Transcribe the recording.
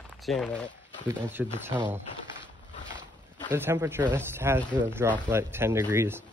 Damn it. We've entered the tunnel. The temperature has to have dropped like 10 degrees.